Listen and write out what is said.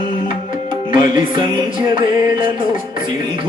మలి సంధ్య వేళలో సింధు.